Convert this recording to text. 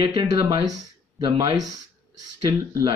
Attend to the mice still live.